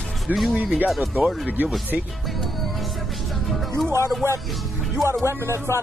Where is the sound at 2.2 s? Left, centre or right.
Centre.